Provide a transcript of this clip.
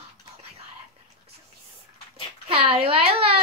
Oh my god, I'm gonna look so cute. How do I look?